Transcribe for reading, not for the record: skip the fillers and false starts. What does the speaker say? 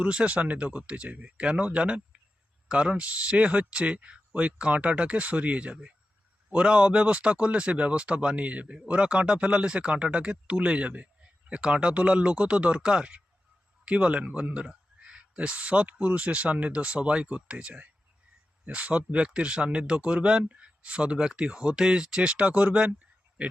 পুরুষের সান্নিধ্য করতে চাইবে। কেন জানেন? কারণ সে হচ্ছে ওই কাঁটাটাকে সরিয়ে যাবে। ওরা অব্যবস্থা করলে সে ব্যবস্থা বানিয়ে যাবে, ওরা কাঁটা ফেলালে সে কাঁটাটাকে তুলে যাবে। কাঁটা তোলার লোকও তো দরকার, কি বলেন বন্ধুরা? তাই সৎ পুরুষের সান্নিধ্য সবাই করতে চায়। সৎ ব্যক্তির সান্নিধ্য করবেন, সৎ ব্যক্তি হতে চেষ্টা করবেন।